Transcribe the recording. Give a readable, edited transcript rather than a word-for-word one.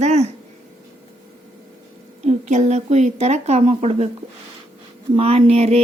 ಇವಕ್ಕೆಲ್ಲಕ್ಕೂ ಈ ಥರ ಕಾಮ ಕೊಡಬೇಕು. ಮಾನ್ಯರೇ.